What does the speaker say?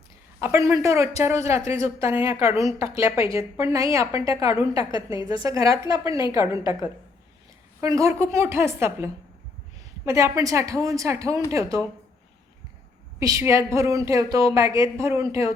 आपण म्हणतो रोजच्या रोज रात्री झोपताना ह्या काढून टाकल्या पाहिजेत, पण नाही, आपण त्या काढून टाकत नाही. जसं घरातलं आपण नाही काढून टाकत, पण घर खूप मोठं असतं आपलं, मग ते आपण साठवून साठवून ठेवतो, पिशव्यात भरून ठेवतो, बॅगेत भरून ठेवतो.